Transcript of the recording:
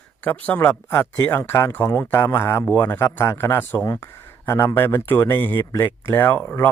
ครับสำหรับอัฐิอังคารของหลวงตามหาบัวนะครับ ทางคณะสงฆ์นำไปบรรจุในหีบเหล็กแล้วล็อก